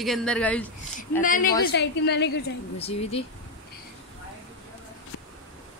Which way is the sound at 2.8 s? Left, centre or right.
Centre.